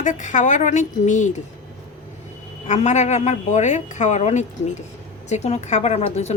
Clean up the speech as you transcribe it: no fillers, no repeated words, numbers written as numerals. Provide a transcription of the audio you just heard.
আমাদের খাওয়ার অনেক মিল, আমার আর আমার বরের খাওয়ার অনেক মিল। যে কোনো খাবার আমরা দুজন।